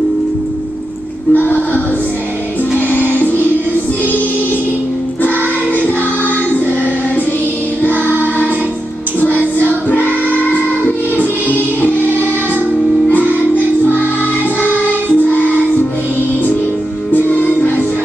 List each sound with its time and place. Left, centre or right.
1.3 s music: left
2.9 s music: left
6.2 s music: left
7.9 s music: right
9.2 s music: left
11.1 s music: left
17.1 s music: left